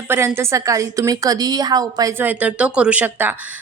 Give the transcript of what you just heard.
पर्यंत सकाळी तुम्ही कधीही हा उपाय जो आहे तर तो करू शकता.